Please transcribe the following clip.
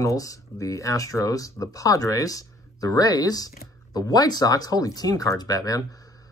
The Astros, the Padres, the Rays, the White Sox, holy team cards, Batman.